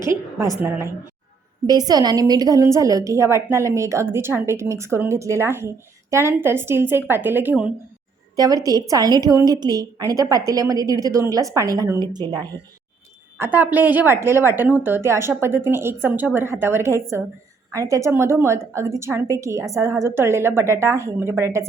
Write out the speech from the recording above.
भासणार नाही. बेसन आणि मीठ घालून झालं की ह्या वाटणाला मी एक अगदी छानपैकी मिक्स करून घेतलेलं आहे. त्यानंतर स्टीलचं एक पातेलं घेऊन त्यावरती एक चाळणी ठेवून घेतली आणि त्या पातेल्यामध्ये 1.5 ते 2 ग्लास पाणी घालून घेतलेलं आहे. आता आपलं हे जे वाटलेलं वाटण होतं ते अशा पद्धतीने एक चमचाभर हातावर घ्यायचं आणि त्याच्या मधोमध अगदी छानपैकी असा हा जो तळलेला बटाटा आहे, म्हणजे बटाट्याचा.